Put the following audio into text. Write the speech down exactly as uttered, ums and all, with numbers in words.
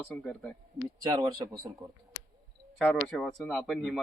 पासून करताय? मी चार वर्षापासून करतो. चार वर्षापासून आपण ही.